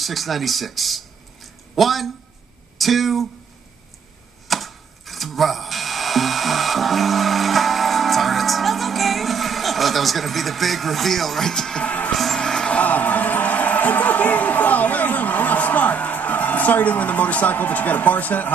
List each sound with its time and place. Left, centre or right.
0.0 s speech: centre
4.5 s music: centre
11.8 s music: left
12.4 s music: centre
12.8 s music: left